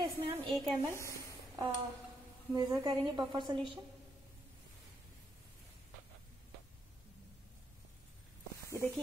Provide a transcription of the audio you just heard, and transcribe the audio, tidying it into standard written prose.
इसमें हम 1 ml major करेंगे बफर सोल्यूशन। ये देखिए।